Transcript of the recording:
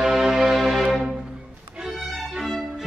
(no speech)